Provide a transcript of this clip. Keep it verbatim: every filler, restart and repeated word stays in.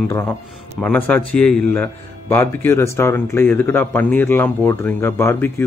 மனசாட்சியே இல்லை. பார்பிக்யூ ரெஸ்டாரண்ட்டில் எதுக்குடா பன்னீர்லாம் போடுறீங்க? பார்பிக்யூ.